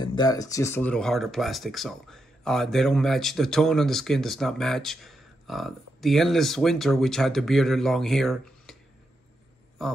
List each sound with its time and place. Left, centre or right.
0.0 s speech: centre
9.8 s speech: centre